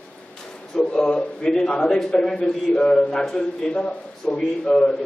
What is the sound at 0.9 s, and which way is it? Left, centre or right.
A man's voice, centre.